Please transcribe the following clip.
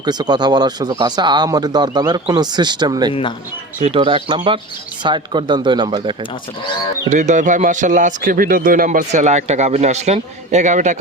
কিছু কথা বলার সুযোগ আছে, আহামরি দরদামের কোনো সিস্টেম নেই। না না। ভিডিওর 1 নাম্বার, সাইড করে দেন, 2 নাম্বার দেখাই। আচ্ছা। হৃদয় ভাই মাশাআল্লাহ আজকে ভিডিও 2 নাম্বার ছেলে একটা গাভী নিয়ে আসলেন। এই গাভীটা।